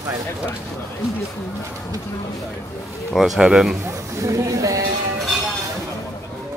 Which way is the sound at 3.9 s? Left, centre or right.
Right.